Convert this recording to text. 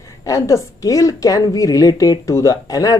And the scale can be related to the energy.